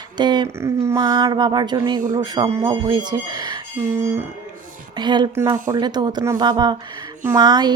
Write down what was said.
তে মা আর বাবার জন্য এগুলো সম্ভব হয়েছে। হেল্প না করলে তো হতো না। বাবা মা।